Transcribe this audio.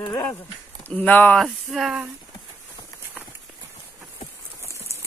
Beleza? Nossa!